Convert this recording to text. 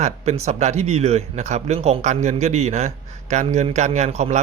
เป็นสัปดาห์ที่ดีเลยนะครับ เรื่องของการเงินก็ดีนะ การเงินการงานความรัก